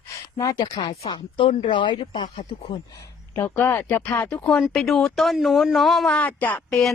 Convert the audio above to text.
น่าจะขาย3ต้น100หรือเปล่าคะทุกคน เราก็จะพาทุกคนไปดูต้นนู้นเนาะว่าจะเป็น